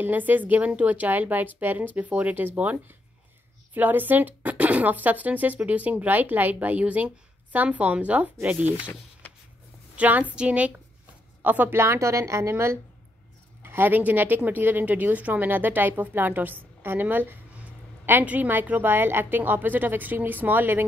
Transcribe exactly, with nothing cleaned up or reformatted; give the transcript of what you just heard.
Illnesses given to a child by its parents before it is born. Fluorescent of substances producing bright light by using some forms of radiation. Transgenic of a plant or an animal having genetic material introduced from another type of plant or animal. Antimicrobial acting opposite of extremely small living.